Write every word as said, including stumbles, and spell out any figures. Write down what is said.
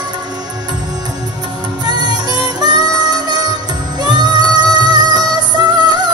तन मन प्यासा।